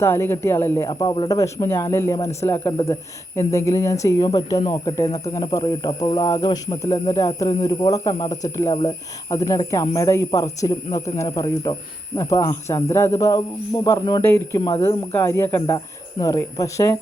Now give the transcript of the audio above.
താലി കെട്ടിയ ആളല്ലേ, അപ്പോൾ അവളുടെ വിഷമം ഞാനല്ലേ മനസ്സിലാക്കേണ്ടത്, എന്തെങ്കിലും ഞാൻ ചെയ്യാൻ പറ്റുമോ നോക്കട്ടെ എന്നൊക്കെ ഇങ്ങനെ പറയും കേട്ടോ. അപ്പോൾ അവൾ ആകെ വിഷമത്തിൽ അന്ന് രാത്രി ഒന്നും ഒരുപോലെ കണ്ണടച്ചിട്ടില്ല അവൾ, അതിനിടയ്ക്ക് അമ്മയുടെ ഈ പറച്ചിലും എന്നൊക്കെ ഇങ്ങനെ പറയും കേട്ടോ. അപ്പോൾ ആ ചന്ദ്ര അത് പറഞ്ഞുകൊണ്ടേയിരിക്കും, അത് കാര്യമാക്കണ്ട എന്ന് പറയും. പക്ഷേ.